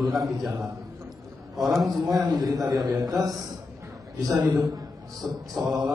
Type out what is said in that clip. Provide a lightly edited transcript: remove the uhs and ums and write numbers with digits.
Menimbulkan gejala. Orang semua yang menderita diabetes bisa hidup seolah-olah.